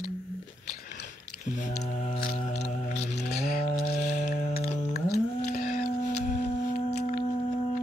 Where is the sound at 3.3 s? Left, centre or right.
Left.